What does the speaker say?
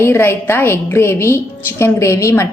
Raita, egg gravy, chicken gravy,